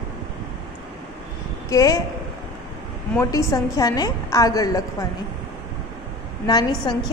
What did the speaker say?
કે મોટી સંખ્યાને આગળ લખવાની, નાની સંખ્યા.